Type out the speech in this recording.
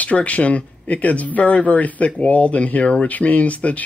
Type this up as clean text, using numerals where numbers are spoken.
Constriction, it gets very, very thick walled in here, which means that